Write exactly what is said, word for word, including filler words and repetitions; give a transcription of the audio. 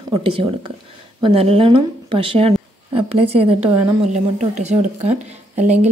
ഒട്ടിച്ച് കൊടുക്കുക. അപ്പോൾ നല്ലോണം പശ അപ്ലൈ ചെയ്തിട്ട് വേണം മുല്ലമൊട്ട് ഒട്ടിച്ച് കൊടുക്കാൻ, അല്ലെങ്കിൽ.